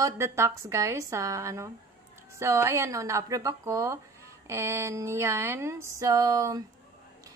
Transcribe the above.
About the tax, guys, ano. So, ayan o, na-approve ako. And yan. So,